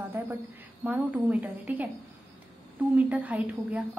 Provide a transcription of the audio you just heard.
है, बट मानो 2 मीटर है, ठीक है, 2 मीटर हाइट हो गया।